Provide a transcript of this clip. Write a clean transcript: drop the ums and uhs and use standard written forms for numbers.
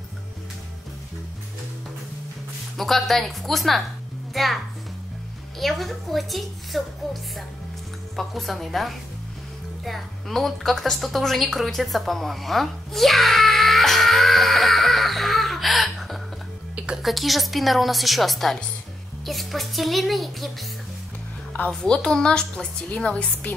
Ну как, Даник, вкусно? Да. Я буду крутить с укусом. Покусанный, да? Да. Ну, как-то что-то уже не крутится, по-моему, а? Я! И какие же спиннеры у нас еще остались? Из пластилина и гипса. А вот он наш пластилиновый спиннер.